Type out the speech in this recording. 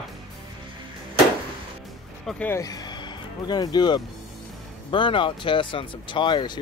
Okay, we're gonna do a burnout test on some tires here.